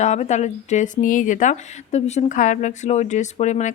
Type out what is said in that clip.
হবে, তাহলে ড্রেস নিয়েই যেতাম। তো ভীষণ খারাপ লাগছিলো ওই ড্রেস পরে মানে।